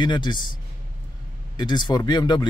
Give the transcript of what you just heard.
Unit is for BMW.